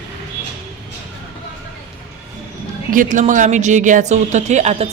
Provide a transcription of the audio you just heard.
घेतलं मग आम्ही जे घ्यायचं होतं ते. आता.